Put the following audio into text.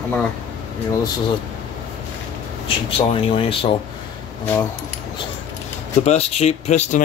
I'm gonna, you know, this is a cheap saw anyway, so the best cheap piston.